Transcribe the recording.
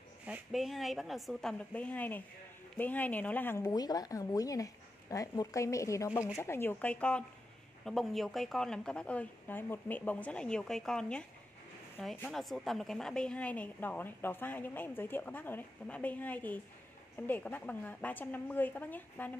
Đấy, B2 bác nào sưu tầm được B2 này. B2 này nó là hàng búi các bác, hàng búi như này. Đấy, một cây mẹ thì nó bồng rất là nhiều cây con. Nó bồng nhiều cây con lắm các bác ơi. Đấy, một mẹ bồng rất là nhiều cây con nhé. Đấy, bác nào sưu tầm được cái mã B2 này, đỏ này, đỏ pha như nãy em giới thiệu các bác rồi đấy. Cái mã B2 thì em để các bác bằng 350 các bác nhé. 350.